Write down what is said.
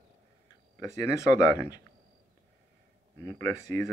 Não precisa nem soldar, gente. Não precisa.